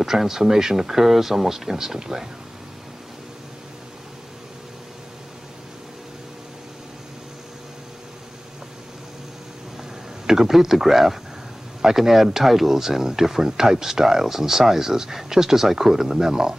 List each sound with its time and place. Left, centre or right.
0.0 s speech: centre
10.2 s speech: centre